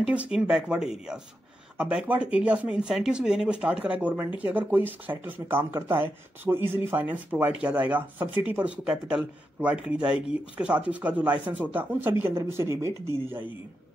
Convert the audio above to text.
In backward areas. अब backward areas में incentives भी देने को स्टार्ट करा है गवर्नमेंट ने कि अगर कोई इस सेक्टर्स में काम करता है तो उसको easily finance provide किया जाएगा, सब्सिडी पर उसको कैपिटल प्रोवाइड करी जाएगी, उसके साथ ही उसका जो लाइसेंस होता है उन सभी के अंदर भी उसे रिबेट दी जाएगी।